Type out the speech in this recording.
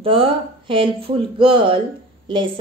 The Helpful Girl, lesson.